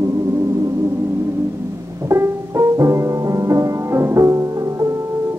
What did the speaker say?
(no speech)